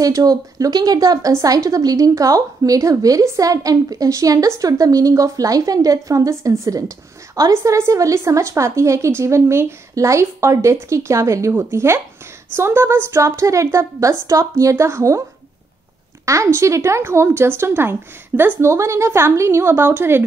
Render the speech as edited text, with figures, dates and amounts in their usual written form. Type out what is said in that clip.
जो looking at the sight of the bleeding cow made her very sad and she understood the meaning of life and death from this incident. और इस तरह से वल्ली समझ पाती है कि जीवन में लाइफ और डेथ की क्या वैल्यू होती है। Soon the bus dropped her at the bus stop near the home and she returned home just on time. Thus no one in her family knew about her.